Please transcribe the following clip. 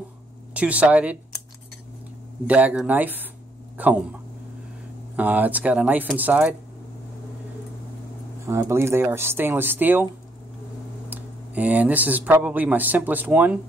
Two-sided dagger knife comb. It's got a knife inside. I believe they are stainless steel. And this is probably my simplest one.